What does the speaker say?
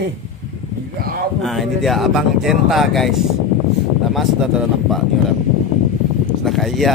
Nah, ini dia Abang Jenta, guys. Lama sudah tak nampak ni orang. Sudah kaya.